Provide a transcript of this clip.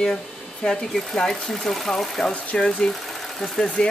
Ihr fertige Kleidchen so kauft aus Jersey, dass der sehr